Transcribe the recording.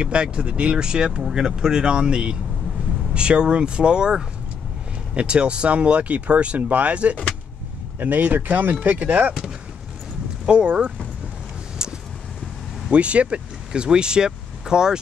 Get back to the dealership. We're going to put it on the showroom floor until some lucky person buys it, and they either come and pick it up or we ship it, because we ship cars.